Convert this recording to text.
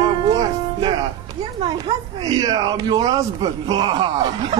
My wife now. You're my husband. Yeah, I'm your husband.